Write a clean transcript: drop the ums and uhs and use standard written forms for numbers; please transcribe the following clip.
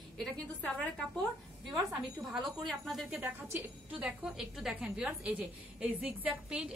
এটা কিন্তু সালোয়ারের কাপড়। ভিউয়ার্স, আমি একটু ভালো করে আপনাদেরকে দেখাচ্ছি, একটু দেখো, একটু দেখেন ভিউয়ার্স, এই যে এই জিগজ্যাগ প্রিন্ট।